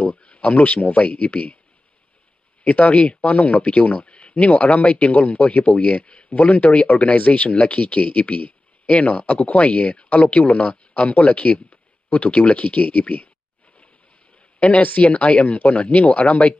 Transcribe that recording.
amlo shimo vai ipi. Itaghi panongu no pikeu no, ningu Arambai Tenggol mqo hipau ye voluntary organization lakhi ke ipi. Eno akukhuai ye alokeu lono amqo lakhi puthukeu lakhi ke ipi. NSCN-IM qo no ningu Arambai